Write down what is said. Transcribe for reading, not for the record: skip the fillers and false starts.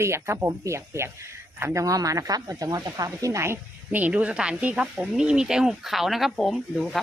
ปียกครับผมเปียกเปียกตามเจ้าง้อมานะครับว่าเจ้าง้อจะพาไปที่ไหน นี่ดูสถานที่ครับ ผมนี่มีแต่หุบเขานะครับ ผมดูครับ